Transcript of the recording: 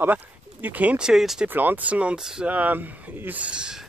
Aber ihr kennt ja jetzt die Pflanzen und ist.